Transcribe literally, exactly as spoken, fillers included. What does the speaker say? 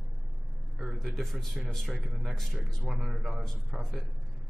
or the difference between a strike and the next strike is one hundred dollars of profit.